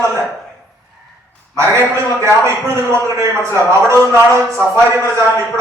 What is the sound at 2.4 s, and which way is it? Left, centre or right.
A man's voice, right.